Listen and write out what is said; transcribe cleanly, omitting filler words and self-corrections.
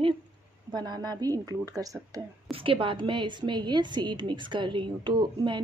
बनाना भी इंक्लूड कर सकते हैं। उसके बाद मैं इसमें ये सीड मिक्स कर रही हूँ। तो मैं।